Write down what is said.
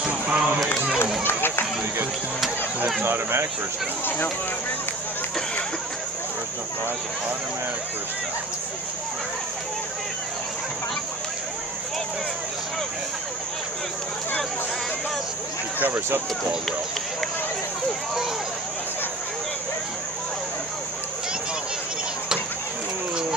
Foul hit the ball. That's automatic first down. Yep. Personal foul is automatic first down. He covers up the ball well.